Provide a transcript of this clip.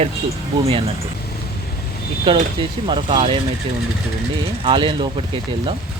Earth భూమి అన్నట్టు. ఇక్కడ వచ్చేసి మరొక ఆలయం అయితే ఉంది చూడండి. ఆలయం లోపలికి అయితే వెళ్దాం.